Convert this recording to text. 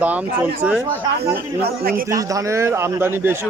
দাম চলছে 29 ধানের আমদানি বেশি।